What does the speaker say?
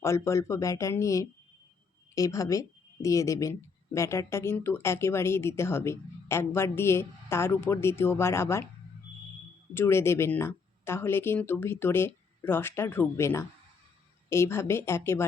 অল্প অল্প ব্যাটার নিয়ে এভাবে দিয়ে দেবেন। ব্যাটারটা কিন্তু একেবারেই দিতে হবে, একবার দিয়ে তার উপর দ্বিতীয়বার আবার জুড়ে দেবেন না, তাহলে কিন্তু ভিতরে রসটা ঢুকবে না। এইভাবে একেবারে।